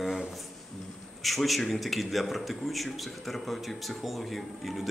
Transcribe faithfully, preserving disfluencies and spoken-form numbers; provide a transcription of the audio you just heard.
Швидше він такий для практикуючих психотерапевтів, психологів і людей.